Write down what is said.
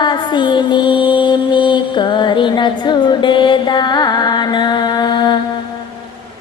वासिनी मी करीन चुडे दान.